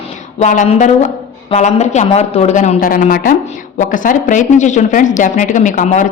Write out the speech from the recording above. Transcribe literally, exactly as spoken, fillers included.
వాళ్ళందరూ వాళ్ళందరికీ అమ్మవారు తోడుగానే ఉంటారనమాట. ఒక్కసారి ప్రయత్నించి చూడండి ఫ్రెండ్స్, డెఫినెట్గా మీకు అమ్మవారు.